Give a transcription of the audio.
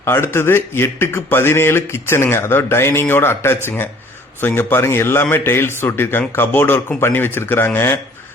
அடுத்தது 8க்கு 17 கிச்சனுங்க, அதாவது டைனிங்கோட அட்டாச்சுங்க. ஸோ இங்கே பாருங்க, எல்லாமே டைல்ஸ் ஒட்டியிருக்காங்க. கபோர்டு ஒர்க்கும் பண்ணி வச்சிருக்கிறாங்க.